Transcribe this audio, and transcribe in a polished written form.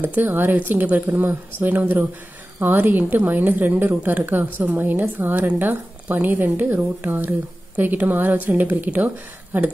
அடுத்து 6 வச்சு இங்கே பெருக்கணுமா? ஸோ என்ன வந்துடும்? 6 இன்ட்டு மைனஸ் 2 ரூட்டாக இருக்கா? So minus 6 2 12 root 6 பெருக்கிட்டோம். 6 வச்சு 2 பெருக்கிட்டோம். அடுத்து.